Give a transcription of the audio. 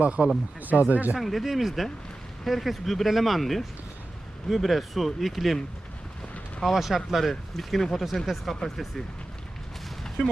Bakalım sadece. Beslersen dediğimizde herkes gübreleme anlıyor. Gübre, su, iklim, hava şartları, bitkinin fotosentez kapasitesi. Tüm